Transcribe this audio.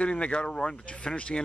Inning, they got a run, but you finished the inning.